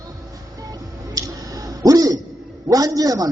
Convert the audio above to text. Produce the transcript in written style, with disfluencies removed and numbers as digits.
우리 완주야말로.